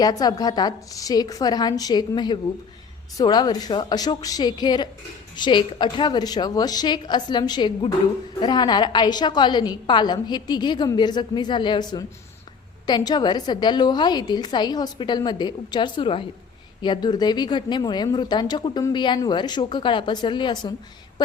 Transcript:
याच अपघातात शेख फरहान शेख मेहबूब 16 वर्ष, अशोक शेखेर शेख 18 वर्ष व शेख असलम शेख गुड्डू राहणार आयशा कॉलनी पालम हे तिघे गंभीर जखमी झाले असून त्यांच्यावर सध्या लोहा येथील साई हॉस्पिटलमध्ये उपचार सुरू आहेत. या दुर्दैवी घटनेमुळे मृतांच्या कुटुंबियांवर शोककळा पसरली असून.